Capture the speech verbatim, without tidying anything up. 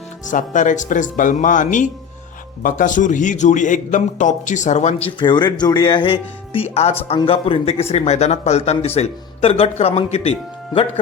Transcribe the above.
Satara express बलमा आणि बकासूर ही जोडी एकदम टॉपची, सर्वांची फेवरेट जोडी आहे. ती आज अंगापूर हिंदकेसरी मैदानात पलताना दिसेल. तर गट क्रमांक किती? गट.